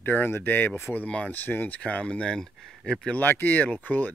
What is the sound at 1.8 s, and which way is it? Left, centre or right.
Speech, centre.